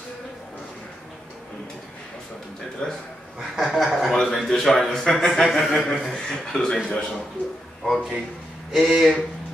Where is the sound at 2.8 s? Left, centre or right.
Centre.